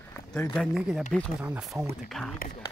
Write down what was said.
That nigga, that bitch was on the phone with the cops.